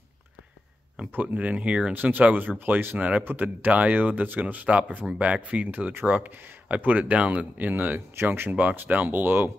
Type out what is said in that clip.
I'm putting it in here, and since I was replacing that, I put the diode that's going to stop it from backfeeding to the truck. I put it down in the junction box down below.